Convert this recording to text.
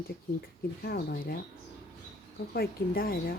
จะกินข้าวหน่อยแล้ว ก็ค่อยกินได้แล้ว